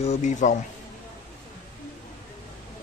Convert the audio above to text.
Bi vòng.